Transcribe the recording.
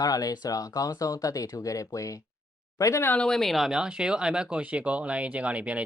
တာလဲဆိုတော့အကောင်းဆုံးသက်သေထူခဲ့တဲ့ပွဲ။ပရိသတ်များအားလုံးပဲမင်္ဂလာများရွှေရိုးအိုင်ဘတ်ကွန်ရှိကိုအွန်လိုင်းအင်ဂျင်ကနေပြန်လည်